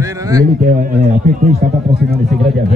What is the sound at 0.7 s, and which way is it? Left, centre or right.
Speech, right.